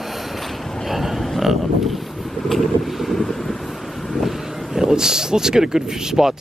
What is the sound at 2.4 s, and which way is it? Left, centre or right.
Wind, centre.